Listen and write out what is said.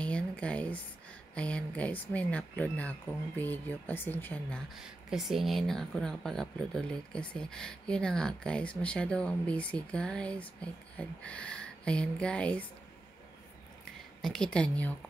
Ayan guys, may na-upload na akong video. Pasensya na. Kasi ngayon lang ako nakapag-upload ulit. Kasi yun na nga guys, masyado akong busy guys. My God. Ayan guys. Nakita nyo.